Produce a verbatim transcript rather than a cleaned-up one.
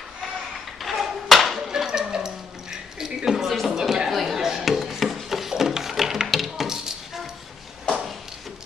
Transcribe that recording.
I think there's a lot to look There's a lot at. going on, yeah.